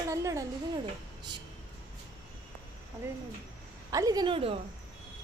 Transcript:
ಅಲ್ಲಿ ನೋಡು, ಅಲ್ಲಿದೆ ನೋಡು, ಅಲ್ಲಿದೆ ನೋಡು, ಅಲ್ಲಿದೆ ನೋಡು.